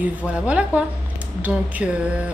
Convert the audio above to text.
Et voilà, voilà quoi. Donc,